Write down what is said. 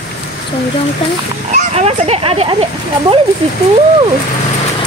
Jonjongkan. Awas adek, adek, adek, nggak boleh di situ.